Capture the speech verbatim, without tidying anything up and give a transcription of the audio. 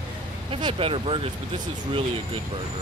I've had better burgers, but this is really a good burger.